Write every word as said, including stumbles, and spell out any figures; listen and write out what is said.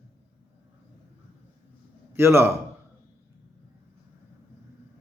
কি হলো?